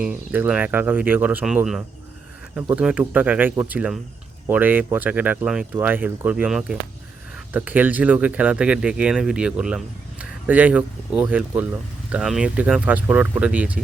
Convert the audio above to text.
দেখলাম একা একা ভিডিও করা সম্ভব না। প্রথমে টুকটাক একাই করছিলাম, পরে পচাকে ডাকলাম একটু আয় হেল্প করবি আমাকে। তা খেলছিল, ওকে খেলা থেকে ডেকে এনে ভিডিও করলাম। তো যাই হোক, ও হেল্প করলো। তা আমি একটু এখানে ফাস্ট ফরওয়ার্ড করে দিয়েছি।